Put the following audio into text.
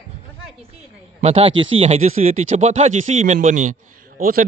มาทาขี้ซี่ให้ค่ะ มาทาขี้ซี่ให้ซื่อๆติเฉพาะทาขี้ซี่แม่นบ่นี่โอ้แส